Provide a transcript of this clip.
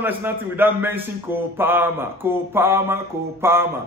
National team without mentioning Cole Palmer, Cole Palmer, Cole Palmer.